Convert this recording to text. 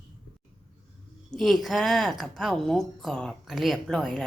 นี่ค่ะ กะเพราหมูกรอบก็เรียบร้อยแล้